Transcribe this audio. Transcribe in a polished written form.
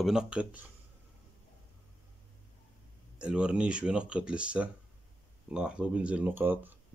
بنقط الورنيش، بنقط لسه، لاحظوا بينزل نقاط.